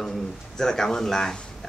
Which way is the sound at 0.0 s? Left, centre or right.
Centre.